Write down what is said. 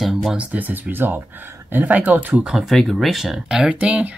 And once this is resolved. And if I go to configuration, everything